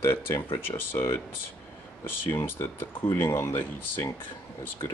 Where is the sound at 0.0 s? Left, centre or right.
Left.